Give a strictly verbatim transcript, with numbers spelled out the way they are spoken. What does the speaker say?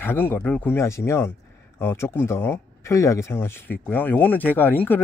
작은 거를 구매하시면 어, 조금 더 편리하게 사용하실 수 있고요. 요거는 제가 링크를